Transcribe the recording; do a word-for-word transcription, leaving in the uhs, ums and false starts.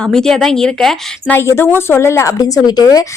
அமைதியாக தான் இருக்கேன், நான் எதுவும் சொல்லலை அப்படின்னு சொல்லிட்டு.